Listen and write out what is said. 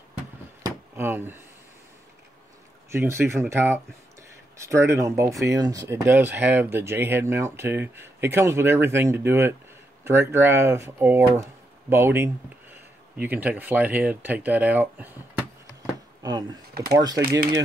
As you can see from the top, it's threaded on both ends. It does have the J-head mount too. It comes with everything to do it, direct drive or bolting. You can take a flathead, take that out. The parts they give you.